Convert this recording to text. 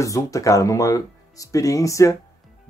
Resulta, cara, numa experiência.